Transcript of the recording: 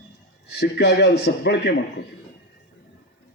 ಸಿಕ್ಕಾಗ ಅದು ಸದ್ಬಳಕೆ ಮಾಡ್ಕೋಬೇಕು.